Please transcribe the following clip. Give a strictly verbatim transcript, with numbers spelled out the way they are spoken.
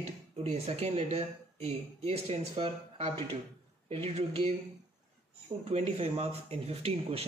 உடைய second letter A. A stands for aptitude. Ready to give you twenty five marks in fifteen question.